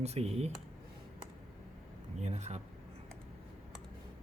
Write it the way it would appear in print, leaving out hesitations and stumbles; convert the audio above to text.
สี อย่างนี้นะครับ